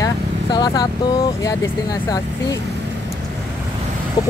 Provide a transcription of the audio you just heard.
Salah satu ya destinasi.